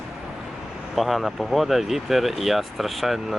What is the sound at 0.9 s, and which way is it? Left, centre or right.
Speech, centre.